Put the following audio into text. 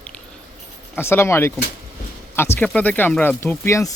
আসসালামু আলাইকুম। আজকে আপনাদেরকে আমরা ধুপিয়ান।